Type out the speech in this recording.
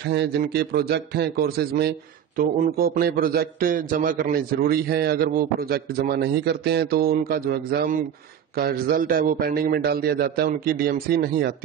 हैं, जिनके प्रोजेक्ट हैं कोर्सेज में, तो उनको अपने प्रोजेक्ट जमा करने जरूरी है। अगर वो प्रोजेक्ट जमा नहीं करते हैं तो उनका जो एग्जाम का रिजल्ट है वो पेंडिंग में डाल दिया जाता है, उनकी डीएमसी नहीं आती।